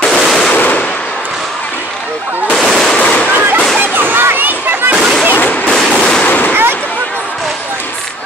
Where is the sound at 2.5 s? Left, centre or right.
Centre.